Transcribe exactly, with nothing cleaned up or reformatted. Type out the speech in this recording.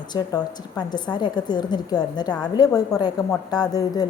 കേട്ടോ. ഇച്ചിരി പഞ്ചസാരയൊക്കെ തീർന്നിരിക്കുമായിരുന്നു. രാവിലെ പോയി കുറേയൊക്കെ മുട്ട അത് ഇതും.